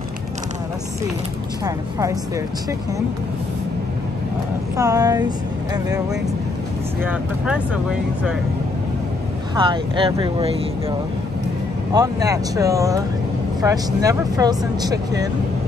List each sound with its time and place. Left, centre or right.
1.6 s speech: centre
4.7 s speech: centre
7.0 s speech: centre
9.6 s speech: centre
11.9 s speech: centre